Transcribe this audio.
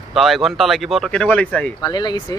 তো এঘণ্টা লাগিব। তো কেনেকুৱা লাগিছে আহি? ভালেই লাগিছে।